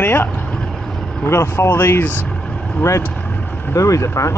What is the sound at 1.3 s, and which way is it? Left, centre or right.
Speech, left.